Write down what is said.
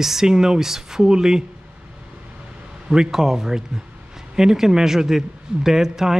The signal is fully recovered. And you can measure the dead time.